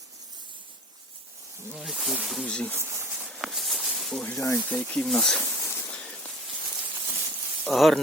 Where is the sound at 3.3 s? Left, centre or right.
Centre.